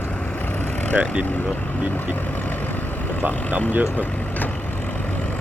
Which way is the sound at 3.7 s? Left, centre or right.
Right.